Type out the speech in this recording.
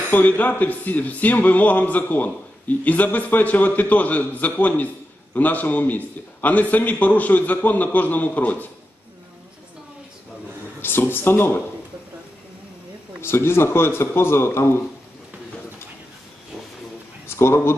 Відповідати всім вимогам закону і забезпечувати теж законність в нашому місті, а не самі порушують закон на кожному кроці. Суд встановить. В суді знаходиться позов, там скоро буде.